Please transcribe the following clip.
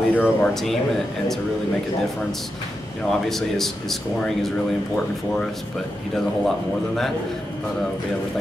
Leader of our team and to really make a difference. You know, obviously his scoring is really important for us, but he does a whole lot more than that. But yeah, we're